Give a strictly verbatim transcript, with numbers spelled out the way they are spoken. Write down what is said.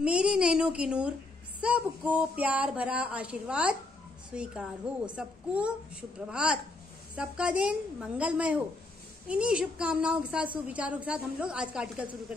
मेरे नैनों के नूर, सबको प्यार भरा आशीर्वाद स्वीकार हो। सबको सुप्रभात, सबका दिन मंगलमय हो। इन्हीं शुभकामनाओं के साथ, सुविचारों के साथ हम लोग आज का आर्टिकल शुरू करते।